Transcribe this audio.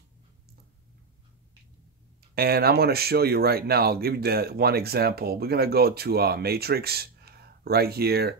And I'm going to show you right now. I'll give you the one example. We're going to go to Matrix right here.